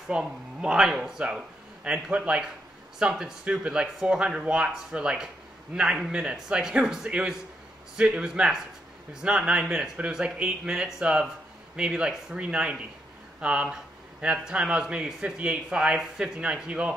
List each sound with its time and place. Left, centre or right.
0.1 s speech: centre